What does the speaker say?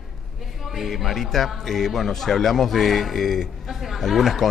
Marita, bueno, si hablamos de algunas